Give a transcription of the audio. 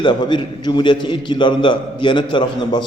Defa bir Cumhuriyet'in ilk yıllarında Diyanet tarafından.